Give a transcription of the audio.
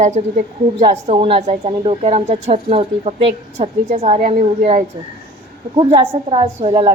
जायचो तिथे खूप जास्त ऊन असायचं आणि डोक्यावर आमच्या छत नव्हती, फक्त एक छत्रीच्या सहारे आम्ही उभे राहायचो. तर खूप जास्त त्रास व्हायला लागला.